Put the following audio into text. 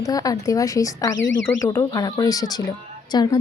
আর দেবাশিস আগেই দুটো টোটো ভাড়া করে এসেছিল। 4-5।